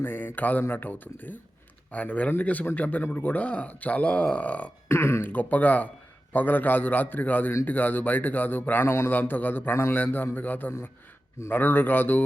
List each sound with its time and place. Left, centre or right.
0.0 s speech: left
4.9 s speech: left
5.2 s speech: left
8.9 s speech: left
9.1 s a man's voice: left